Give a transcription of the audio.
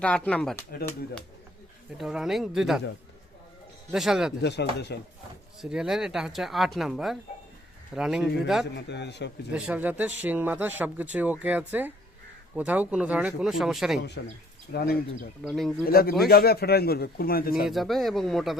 এটা 8 নাম্বার। এটাও দুই দাঁত। এটা রানিং দুই দাঁত। দেশাল জাতের। দেশাল দেশাল। সিরিয়ালের এটা হচ্ছে 8 নাম্বার, রানিং দুই দাঁত। মাথা সব কিছু। দেশাল জাতের, শিং মাথা সবকিছু ওকে আছে, কোথাও কোনো ধরনের কোনো সমস্যা নেই। সমস্যা নেই, রানিং দুই দাঁত। এটা রানিং দুই দাঁত বয়স। নিগাবে, ফেটারিং করবে, কুরবানিতে নিয়ে যাবে এবং মোটা।